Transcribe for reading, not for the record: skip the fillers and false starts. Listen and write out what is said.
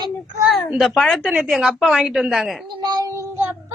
இந்த பழத்தை நேத்து எங்க அப்பா வாங்கிட்டு வந்தாங்க.